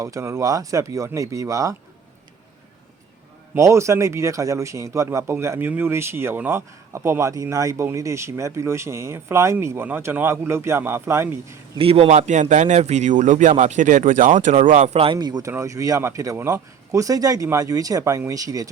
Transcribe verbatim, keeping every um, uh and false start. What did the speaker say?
ကိုကျွန်တော်တို့ကဆက်ပြီးတော့နှိပ်ပေးပါ။ More ကိုဆက်နှိပ်ပြီးတဲ့ခါကျလို့ရှိရင်သူကဒီမှာပုံစံအမျိုးမျိုးလေးရှိရပါတော့။အပေါ်မှာဒီနာရီပုံလေးတွေရှိမယ်ပြီးလို့ရှိရင် fly me ပေါ့နော်ကျွန်တော်ကအခုလုပ်ပြမှာ fly me လေပေါ်မှာပျံသန်းတဲ့ဗီဒီယိုလုပ်ပြမှာဖြစ်တဲ့အတွက်ကြောင့်ကျွန်တော်တို့က fly me ကိုကျွန်တော်ရွေးရမှာဖြစ်တယ်ပေါ့နော်။ကိုစိတ်ကြိုက်ဒီမှာရွေးချယ်ပိုင်ခွင့်ရှိတယ်။